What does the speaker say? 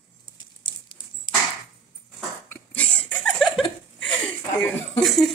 Tá bom.